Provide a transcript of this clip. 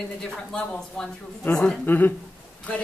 The different levels, 1 through 4. But